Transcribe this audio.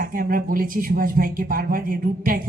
তাকে আমরা বলেছি সুভাষ ভাইকে বারবার যে রুটটা।